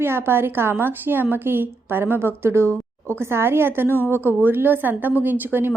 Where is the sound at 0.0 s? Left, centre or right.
Right.